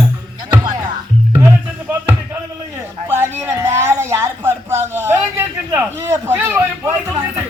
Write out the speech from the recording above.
எங்க பார்த்தா? மேலே சென்று பார்த்துட்டு காணவில்லையே. படியில மேல யாரு படுப்பாங்க? வேற எங்கே இருக்கின்றார்? கீழே படு. கீழே போய்.